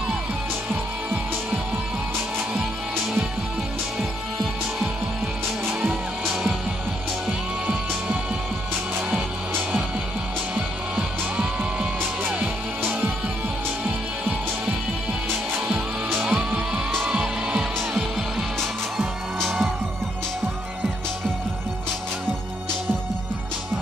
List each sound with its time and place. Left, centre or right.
10.5 s music: centre
16.2 s music: right
18.6 s music: centre